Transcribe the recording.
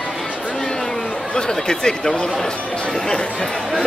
もしかしたら血液ドロドロかもしれない。